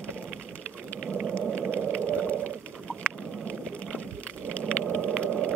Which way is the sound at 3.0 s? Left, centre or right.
Centre.